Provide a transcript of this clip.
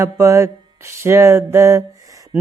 ಪಕ್ಷದ.